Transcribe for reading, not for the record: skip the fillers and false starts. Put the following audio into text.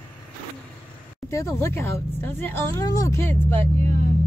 They're the lookouts, doesn't it? Oh, they're little kids, but Yeah.